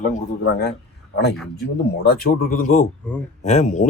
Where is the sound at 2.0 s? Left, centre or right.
Left.